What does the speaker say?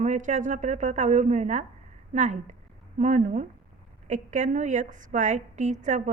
याचे अजून आपल्याला परत अवयव मिळणार नाहीत. म्हणून 91 XYTचा.